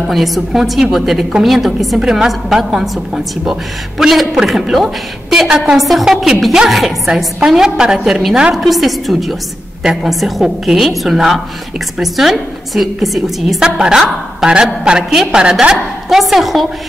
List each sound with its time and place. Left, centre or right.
0.0 s a woman's voice: centre
4.0 s a woman's voice: centre